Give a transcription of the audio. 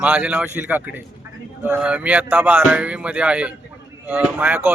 माझे नाव शील काकडे. मी आत्ता 12वीमध्ये आहे. माझ्या.